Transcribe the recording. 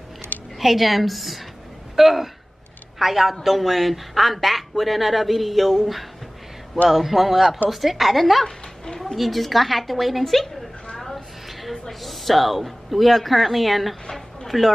Hey Gems. Ugh. How y'all doing? I'm back with another video. Well, when will I post it? I don't know. You just gonna have to wait and see. So, we are currently in Florida.